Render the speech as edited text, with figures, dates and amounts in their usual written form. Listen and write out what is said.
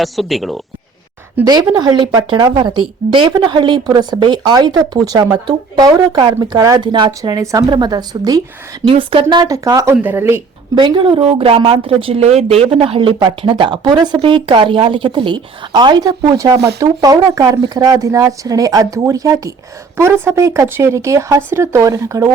ಸುದ್ದಿಗಳು. ದೇವನಹಳ್ಳಿ ಪಟ್ಟಣ ವರದಿ. ದೇವನಹಳ್ಳಿ ಪುರಸಭೆ ಆಯುಧ ಪೂಜಾ ಮತ್ತು ಪೌರ ಕಾರ್ಮಿಕರ ದಿನಾಚರಣೆ ಸಂಭ್ರಮದ ಸುದ್ದಿ ನ್ಯೂಸ್ ಕರ್ನಾಟಕ ಒಂದರಲ್ಲಿ. ಬೆಂಗಳೂರು ಗ್ರಾಮಾಂತರ ಜಿಲ್ಲೆ ದೇವನಹಳ್ಳಿ ಪಟ್ಟಣದ ಪುರಸಭೆ ಕಾರ್ಯಾಲಯದಲ್ಲಿ ಆಯುಧ ಪೂಜಾ ಮತ್ತು ಪೌರ ಕಾರ್ಮಿಕರ ದಿನಾಚರಣೆ ಅದ್ದೂರಿಯಾಗಿ ಪುರಸಭೆ ಕಚೇರಿಗೆ ಹಸಿರು ತೋರಣಗಳು.